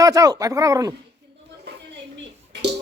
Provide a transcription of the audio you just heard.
వచ్చావు పట్టుకురా నువ్వు.